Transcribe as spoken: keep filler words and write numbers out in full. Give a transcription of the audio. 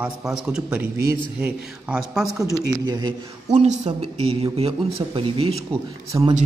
आसपास का जो परिवेश है, आसपास का जो एरिया है, उन सब एरिया को या उन सब परिवेश को समझ।